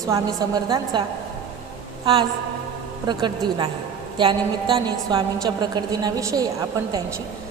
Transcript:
स्वामी समर्थांचा आज प्रकट दिन आहे. त्यानिमित्ताने स्वामींच्या प्रकट दिनाविषयी आपण त्यांची.